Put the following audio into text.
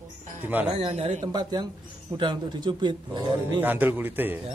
Di mana? Caranya nyari tempat yang mudah untuk dicubit. Oh, ini kandel kulitnya ya. Ya.